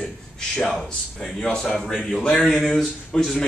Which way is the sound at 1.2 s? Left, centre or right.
Centre.